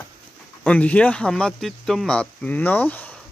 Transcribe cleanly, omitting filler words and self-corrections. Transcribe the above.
Und hier haben wir die Tomaten noch.